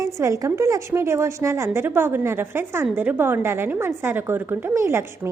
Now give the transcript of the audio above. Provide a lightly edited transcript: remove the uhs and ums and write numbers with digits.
Friends, welcome to Lakshmi devotional. అందరూ బాగున్నారా friends? అందరూ బాగుండాలని మనసారా కోరుకుంటూ మీ లక్ష్మి.